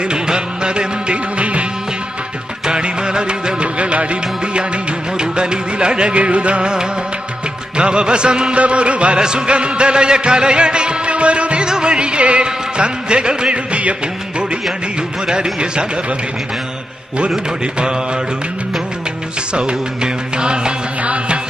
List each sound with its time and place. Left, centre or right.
0.1 s music: right
2.6 s music: right
7.7 s music: right
8.5 s a sound: right
9.5 s music: right
11.6 s music: right
15.2 s speech: right
19.5 s music: right
21.0 s music: right